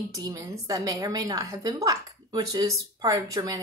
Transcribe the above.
Demons that may or may not have been black, which is part of Germanic.